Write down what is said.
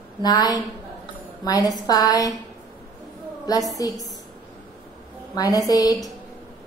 9 minus 5 plus 6 minus 8.